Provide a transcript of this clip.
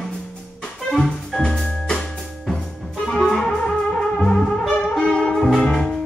(no speech)